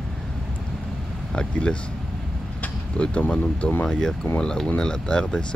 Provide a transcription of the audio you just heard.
Aquí les estoy tomando un toma ayer como a la 1 de la tarde. Se